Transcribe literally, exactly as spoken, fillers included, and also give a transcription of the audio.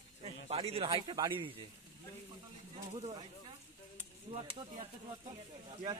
বাড়িয়ে দিল, হাইটটা বাড়িয়ে দিয়েছে। চুয়াত্তর, তিয়াত্তর, চুয়াত্তর।